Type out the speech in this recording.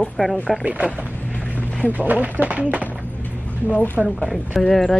Buscar un carrito. Me pongo esto aquí y voy a buscar un carrito. De verdad.